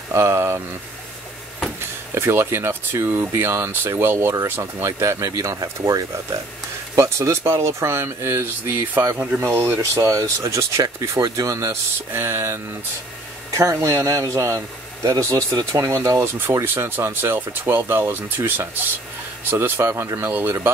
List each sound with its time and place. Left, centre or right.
0.1 s speech: right
1.8 s speech: right
7.0 s speech: right
9.1 s speech: right
9.4 s speech: right
10.8 s speech: right
12.1 s speech: right
13.6 s speech: right
16.6 s speech: right
19.8 s speech: right